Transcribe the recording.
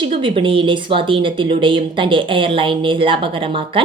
വിപണിയിലെ സ്വാധീനത്തിലൂടെയും തന്റെ എയർലൈനെ ലാഭകരമാക്കാൻ.